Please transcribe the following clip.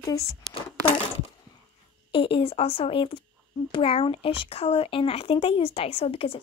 This, but it is also a brownish color, and I think they use Daiso because it